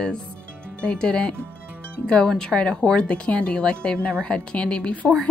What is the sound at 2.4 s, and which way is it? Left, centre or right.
Speech, centre.